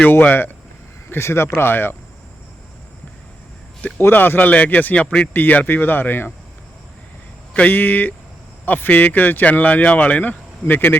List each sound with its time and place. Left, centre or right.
0.1 s speech: left
1.1 s speech: left
3.9 s speech: left
7.5 s speech: left